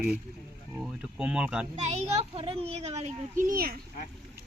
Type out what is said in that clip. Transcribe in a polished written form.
অ' এইটো কোমল কাঠ। তাইক ঘৰত নিয়ে যাব লাগিব কিনিয়া।